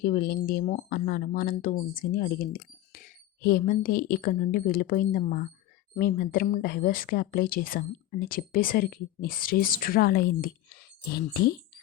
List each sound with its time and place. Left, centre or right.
0.0 s speech: left